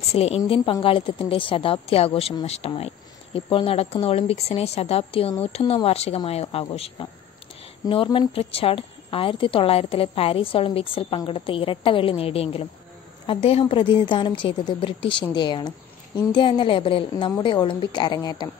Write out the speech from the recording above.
ഒളിമ്പിക്സിലെ Indian പങ്കാളിത്തത്തിന്റെ ശതാബ്ദി ആഘോഷം നഷ്ടമായി. ഇപ്പോൾ നടക്കുന്ന ഒളിമ്പിക്സിനെ ശതാബ്ദിയോ 101-ാം വാർഷികമായോ ആഘോഷിക്കാം. നോർമൻ പ്രിച്ചാർഡ് 1900-ലെ പാരീസ് ഒളിമ്പിക്സിൽ പങ്കെടുത്ത് ഇരട്ട വെള്ളി നേടിയെങ്കിലും അദ്ദേഹം പ്രതിനിധാനം ചെയ്തത് ബ്രിട്ടീഷ് ഇന്ത്യയാണ്. ഇന്ത്യ എന്ന ലേബലിൽ നമ്മുടെ ഒളിമ്പിക് അരങ്ങേറ്റം.